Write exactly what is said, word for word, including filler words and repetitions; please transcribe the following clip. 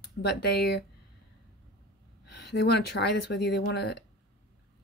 But they, they wanna try this with you. They wanna